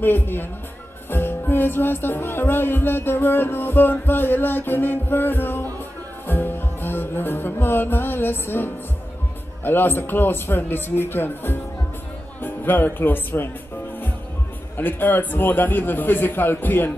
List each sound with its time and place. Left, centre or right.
0.0 s a man's voice: left
1.1 s music: left
9.6 s a man's voice: left
14.8 s a man's voice: left